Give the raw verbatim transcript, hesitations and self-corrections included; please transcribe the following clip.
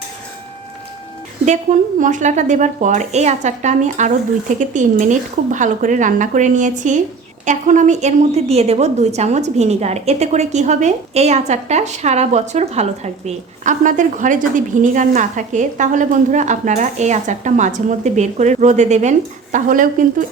দেখুন, মশলাটা দেবার পর এই আচারটা আমি আরও দুই থেকে তিন মিনিট খুব ভালো করে রান্না করে নিয়েছি। এখন আমি এর মধ্যে দিয়ে দেব দুই চামচ ভিনিগার। এতে করে কি হবে, এই আচারটা সারা বছর ভালো থাকবে। আপনাদের ঘরে যদি ভিনিগার না থাকে তাহলে বন্ধুরা আপনারা এই আচারটা মাঝে মধ্যে বের করে রোদে দেবেন, তাহলেও কিন্তু।